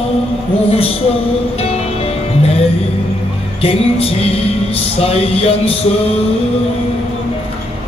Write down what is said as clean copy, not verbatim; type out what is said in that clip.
互相，你竟仔細欣賞。